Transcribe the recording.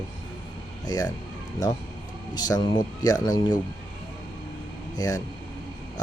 Ayan, no? Isang mutya ng niyog. Ayan.